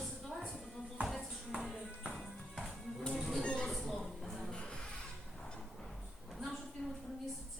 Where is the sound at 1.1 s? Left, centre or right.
Centre.